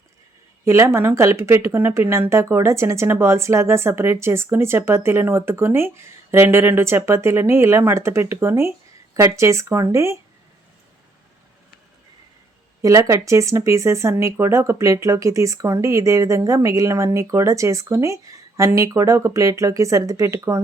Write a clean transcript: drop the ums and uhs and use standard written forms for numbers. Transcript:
ఇలా మనం కలిపి పెట్టుకున్న పిండి అంతా కూడా చిన్న చిన్న బాల్స్ లాగా సపరేట్ చేసుకుని చపాతీలను ఒత్తుకుని రెండు రెండు చపాతీలని ఇలా మడత పెట్టుకొని కట్ చేసుకోండి. ఇలా కట్ చేసిన పీసెస్ అన్నీ కూడా ఒక ప్లేట్లోకి తీసుకోండి. ఇదే విధంగా మిగిలినవన్నీ కూడా చేసుకుని అన్నీ కూడా ఒక ప్లేట్లోకి సర్ది పెట్టుకోండి.